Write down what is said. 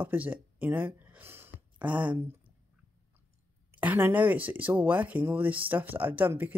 Opposite, you know. And I know it's all working, all this stuff that I've done, because.